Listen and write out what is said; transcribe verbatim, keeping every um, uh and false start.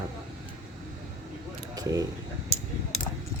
โอเค